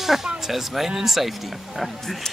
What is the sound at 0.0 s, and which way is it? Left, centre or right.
Speech, centre.